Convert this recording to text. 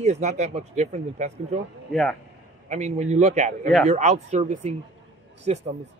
Is not that much different than pest control. Yeah. I mean, when you look at it, you're out servicing systems.